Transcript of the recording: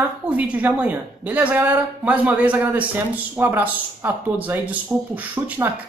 O vídeo de amanhã. Beleza, galera? Mais uma vez agradecemos. Um abraço a todos aí. Desculpa o chute na